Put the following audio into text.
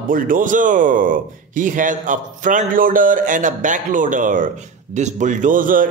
Bulldozer. He has a front loader and a back loader. This bulldozer